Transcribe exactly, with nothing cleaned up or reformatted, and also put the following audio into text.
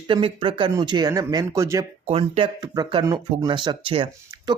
Systemic પ્રકારનું છે અને મેન્કોજેબ કોન્ટેક્ટ પ્રકારનું ફૂગનાશક છે. તો.